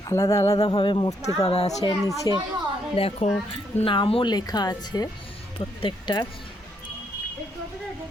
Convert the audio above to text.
আলাদা আলাদাভাবে মূর্তি করা আছে। নিচে দেখো নামও লেখা আছে প্রত্যেকটা।